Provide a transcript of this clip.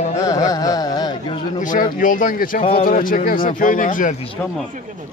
He, gözünü Dışarı yoldan geçen fotoğraf çekerse köy ne güzel diyecek. Tamam.